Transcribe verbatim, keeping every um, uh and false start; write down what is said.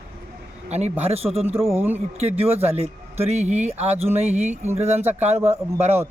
आणि भारत स्वतंत्र होऊन इतके दिवस झाले तरीही अजूनही इंग्रजांचा काळ ब बरा होता.